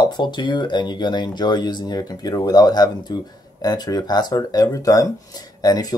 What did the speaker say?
Helpful to you, and you're gonna enjoy using your computer without having to enter your password every time. And if you